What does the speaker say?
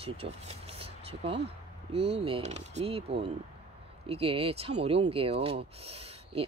진짜 제가 유메 이본 이게 참 어려운 게요. 이